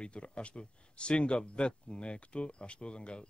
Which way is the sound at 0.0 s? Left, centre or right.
Left.